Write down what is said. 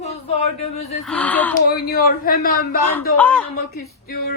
Kızlar gömüze sincap oynuyor. Hemen ben de oynamak istiyorum.